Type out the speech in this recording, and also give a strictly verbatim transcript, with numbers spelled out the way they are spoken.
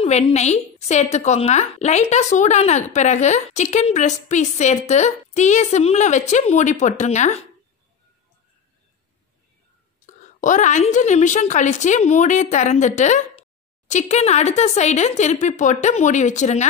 வெண்ணெய் சேர்த்துக்கோங்க. லைட்டாக சூடான பிறகு chicken breast piece சேர்த்து தீயை சிம்மில் வச்சு மூடி போட்டுருங்க. ஒரு அஞ்சு நிமிஷம் கழித்து மூடியை திறந்துட்டு சிக்கன் அடுத்த சைடு திருப்பி போட்டு மூடி வச்சிருங்க.